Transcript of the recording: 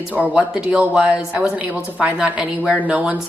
Or what the deal was. I wasn't able to find that anywhere. No one